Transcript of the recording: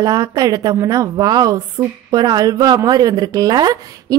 அழகா எடுத்தோம்னா வாவ், சூப்பராக அல்வா மாதிரி வந்திருக்குல்ல.